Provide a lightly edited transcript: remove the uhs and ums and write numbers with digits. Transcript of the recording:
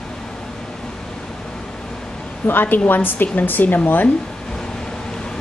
Yung ating 1 stick ng cinnamon.